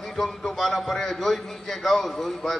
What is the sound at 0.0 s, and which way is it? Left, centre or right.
A man's voice, centre.